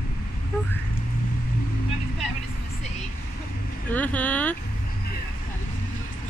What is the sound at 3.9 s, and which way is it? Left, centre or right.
Speech, centre.